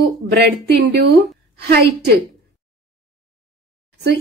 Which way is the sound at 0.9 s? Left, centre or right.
Right.